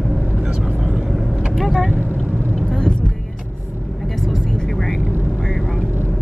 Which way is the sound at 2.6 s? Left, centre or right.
Left.